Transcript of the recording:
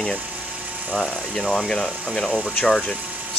You know, I'm gonna overcharge it.